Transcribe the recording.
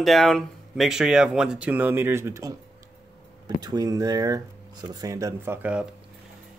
Down, make sure you have 1 to 2 millimeters between there so the fan doesn't fuck up.